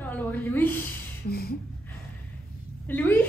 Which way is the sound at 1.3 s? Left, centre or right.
Left.